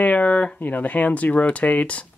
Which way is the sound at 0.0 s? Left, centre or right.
Left.